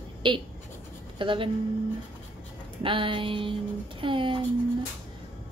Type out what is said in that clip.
8, 11, 9, 10.